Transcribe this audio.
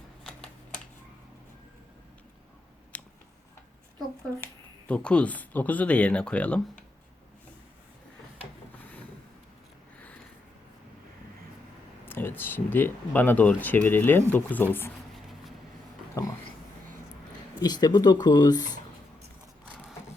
9. 9. 9'u da yerine koyalım. Evet, şimdi bana doğru çevirelim. 9 olsun. Tamam. İşte bu 9.